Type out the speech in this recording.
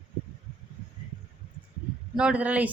ನೋಡಿದ್ರಲ್ಲ.